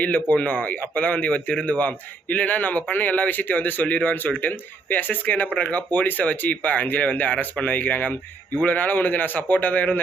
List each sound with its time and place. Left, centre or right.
0.0 s a man's voice: left